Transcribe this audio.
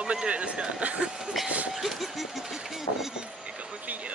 I'm gonna do it in a skirt. I got my feet up.